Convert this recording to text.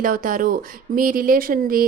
అవుతారు. మీ రిలేషన్ని.